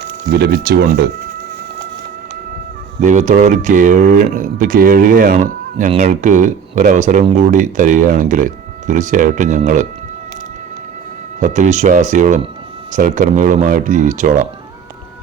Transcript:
വിലപിച്ചുകൊണ്ട് ദൈവത്തോടവർ കേഴുകയാണ്, ഞങ്ങൾക്ക് ഒരവസരം കൂടി തരികയാണെങ്കിൽ തീർച്ചയായിട്ടും ഞങ്ങൾ സത്യവിശ്വാസികളും സൽക്കർമ്മികളുമായിട്ട് ജീവിച്ചോളാം.